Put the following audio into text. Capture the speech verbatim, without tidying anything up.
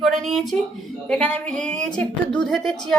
করে নিয়েছি, এখানে ভিজিয়ে দিয়েছি একটু দুধেতে চিয়া।